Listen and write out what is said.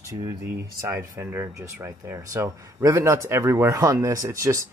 To the side fender just right there. So rivet nuts everywhere on this. It's just